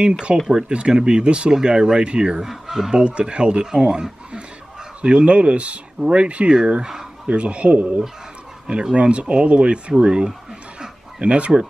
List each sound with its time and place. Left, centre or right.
0.3 s speech: right
2.4 s speech: centre
2.9 s speech: right